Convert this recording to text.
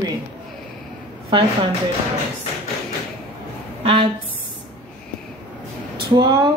$500. At 12.